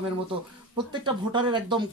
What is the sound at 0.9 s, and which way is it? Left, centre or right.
Speech, centre.